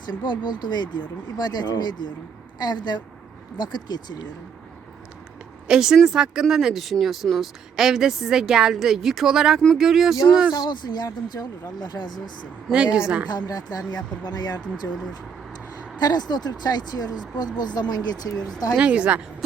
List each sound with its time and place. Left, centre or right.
0.0 s speech: left
5.6 s a woman's voice: centre
10.5 s speech: left
11.3 s speech: left
12.7 s a woman's voice: centre
13.2 s speech: left
14.8 s speech: left
16.0 s speech: left
17.7 s speech: left
18.3 s speech: left
18.8 s a woman's voice: centre